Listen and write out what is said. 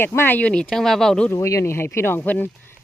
กมาอยู่นี่จังว่าเว้าดูๆอยู่นี่ให้พี่น้องเพิ่น